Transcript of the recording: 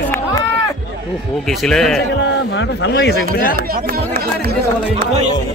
গৈছিলে। ভাল লাগিছে।